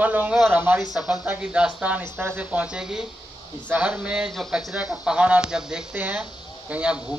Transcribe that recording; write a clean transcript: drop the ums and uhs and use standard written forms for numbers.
होंगे और हमारी सफलता की दास्तान इस तरह से पहुंचेगी कि शहर में जो कचरा का पहाड़ आप जब देखते हैं, कहीं आप घूम।